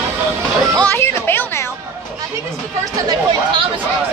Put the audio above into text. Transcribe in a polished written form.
Oh, I hear the bell now. I think this is the first time they played Thomas.